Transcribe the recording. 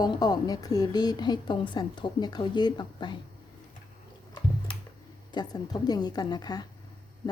งออกเนี่ยคือรีดให้ตรงสันทบเนี่ยเขายืดออกไป จัดสันทบอย่างนี้ก่อนนะคะ